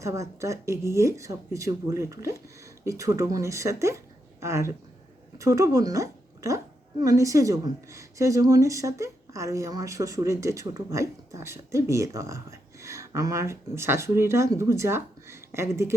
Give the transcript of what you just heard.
কথাবার্তা এগিয়ে সব কিছু বলে টলে ওই ছোটো বোনের সাথে, আর ছোটো বোন নয় ওটা মানে সেজো বোন, সেজো বোনের সাথে আর ওই আমার শ্বশুরের যে ছোটো ভাই তার সাথে বিয়ে দেওয়া হয়। আমার শাশুড়িরা দু জা, একদিকে।